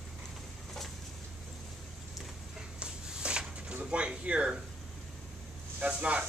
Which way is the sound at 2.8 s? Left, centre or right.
Centre.